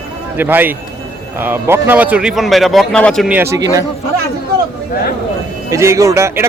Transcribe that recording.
যে ভাই বকনা বাছুর, রিপন ভাইরা বকনা বাছুর নিয়ে আসি কিনা। এই যে এই গরুটা, এটা।